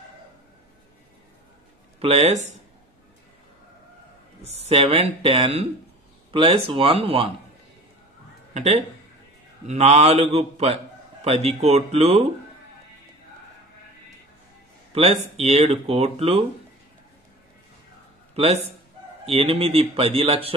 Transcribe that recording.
plus 7 10 plus 1 1 అంటే 4 10 కోట్లు plus 7 కోట్లు ప్లస్ 8 10 లక్షలు.